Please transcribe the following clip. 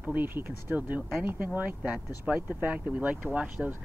Believe he can still do anything like that, despite the fact that we like to watch those.